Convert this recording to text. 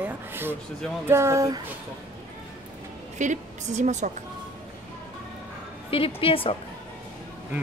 Ще взема да сок. Филип си взима сок. Филип пие сок.